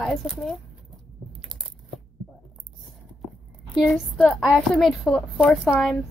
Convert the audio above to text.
Guys with me. Here's the, I actually made four slimes.